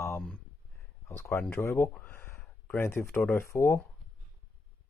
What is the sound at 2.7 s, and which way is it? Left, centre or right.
Speech, left.